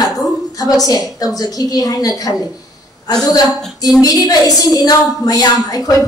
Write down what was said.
ꯑꯗꯨꯝ ꯊꯕꯛꯁꯦ ꯇꯧꯖꯈꯤꯒꯦ ꯍꯥꯏꯅ ꯈꯜꯂꯤ꯫ ꯑꯗꯨꯒ ꯇꯤꯟꯕꯤꯔꯤꯕ ꯏꯆꯤꯟ ꯏꯅꯥꯎ ꯃꯌꯥꯝ ꯑꯩꯈꯣꯏ꯫